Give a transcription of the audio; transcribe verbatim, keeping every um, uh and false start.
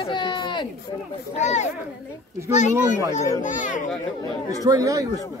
It's going the long way round. It's twenty-eight was.